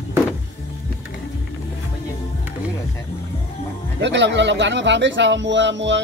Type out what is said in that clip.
Cái lòng gà nó Phan biết sao không? Mua.